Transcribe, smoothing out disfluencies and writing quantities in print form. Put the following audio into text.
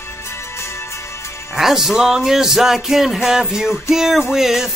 As long as I can have you here with